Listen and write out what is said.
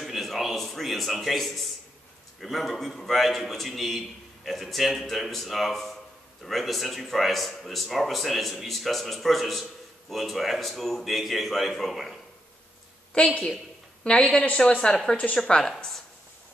Shipping is almost free in some cases. Remember, we provide you what you need at the 10 to 30% off the regular Century price, with a small percentage of each customer's purchase going to our after-school daycare karate program. Thank you. Now you're going to show us how to purchase your products.